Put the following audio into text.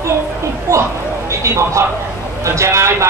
ខ្ពង់ខ្ពស់ជាទីបំផុត។ អញ្ចឹងហើយ។